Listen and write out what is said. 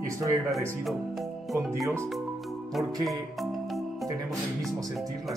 Y estoy agradecido con Dios porque tenemos el mismo sentir.